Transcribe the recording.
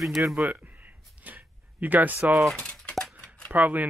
Pretty good, but you guys saw probably in